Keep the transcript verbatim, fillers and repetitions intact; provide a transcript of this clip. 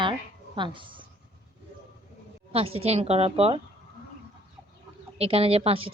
চার, পাঁচ। পাঁচটি চেন করার পর এখানে যে পাঁচটি।